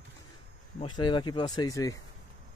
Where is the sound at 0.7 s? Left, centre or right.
Centre.